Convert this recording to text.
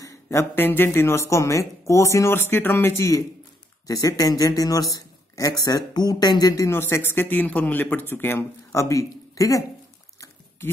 अब tangent inverse को हमें कोस इनवर्स की टर्म में चाहिए, जैसे tangent inverse x है, 2 tangent inverse x के तीन फॉर्मूले पढ़ चुके हैं हम अभी, ठीक है।